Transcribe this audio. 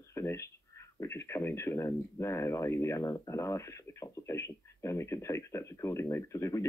Finished, which is coming to an end now, i.e. the analysis of the consultation, then we can take steps accordingly. Because if we